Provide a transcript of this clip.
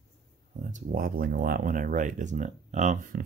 Well, that's wobbling a lot when I write, isn't it?